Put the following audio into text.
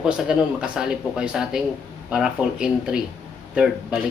Po sa ganun, makasali po kayo sa ating paraffle entry. Third, balik.